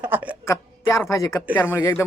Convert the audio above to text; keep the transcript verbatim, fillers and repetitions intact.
कत्यार पाहिजे, कत्यार मुलगी एकदम.